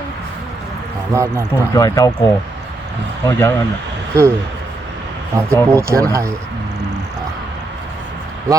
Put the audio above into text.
ลาดนั่น ปู่จ่อยเตาโก เขาจะอันน่ะ คือตามที่ปู่เขียนให้